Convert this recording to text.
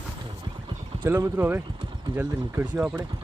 ચલો મિત્રો, હવે જલ્દી નીકળશું આપણે.